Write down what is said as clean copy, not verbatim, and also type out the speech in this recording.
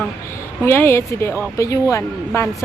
หมู่ยายเอสิได้ออกไปอยู่อั่นบ้าน